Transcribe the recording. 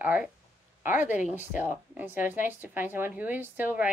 are living still. And so it's nice to find someone who is still writing.